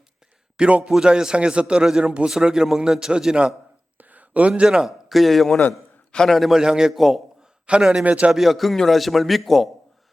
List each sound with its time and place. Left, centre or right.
0.5 s a man's voice: centre
3.9 s a sound: right
4.6 s a man's voice: centre
5.0 s a man's voice: centre
6.6 s a man's voice: centre
8.0 s speech: right
8.3 s a man's voice: centre